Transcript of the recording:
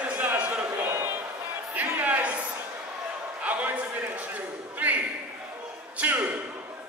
You guys are going to be the trio. 3, 2.